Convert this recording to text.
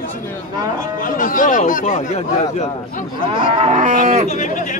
Ufa, ufa, gel gel gel.